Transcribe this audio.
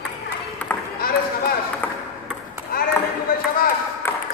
আরে সাবাস, আরে মিন্টু ভাই সাবাস।